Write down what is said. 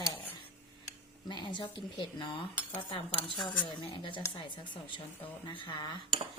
แม่แอนชอบกินเผ็ดเนาะก็ตามความชอบเลยแม่แอนก็จะใส่สัก2ช้อนโต๊ะนะคะ